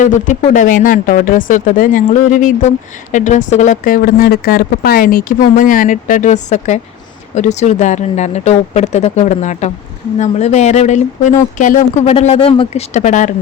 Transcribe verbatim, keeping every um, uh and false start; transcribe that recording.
ചെറുതുരുത്തി പുടവേന്നാണ് കേട്ടോ ഡ്രസ്സ് എടുത്തത്. ഞങ്ങൾ ഒരുവിധം ഡ്രസ്സുകളൊക്കെ ഇവിടെ നിന്ന് എടുക്കാറ്. ഇപ്പോൾ പഴനിക്ക് പോകുമ്പോൾ ഞാനിട്ട ഡ്രസ്സൊക്കെ ഒരു ചുരിദാറുണ്ടായിരുന്നു, ടോപ്പ് എടുത്തതൊക്കെ ഇവിടെ നിന്നാണ് കേട്ടോ. നമ്മൾ വേറെ എവിടെയെങ്കിലും പോയി നോക്കിയാലും നമുക്ക് ഇവിടെ ഉള്ളത് നമുക്ക് ഇഷ്ടപ്പെടാറുണ്ട്.